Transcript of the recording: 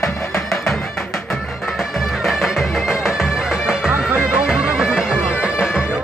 Ankara'ya davul zurna götürdüm.